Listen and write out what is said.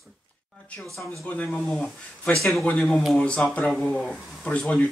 Znači, 18 godina imamo, 21 godinu imamo zapravo proizvodnju.